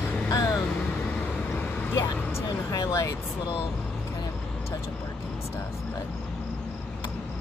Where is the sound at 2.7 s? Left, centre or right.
Left.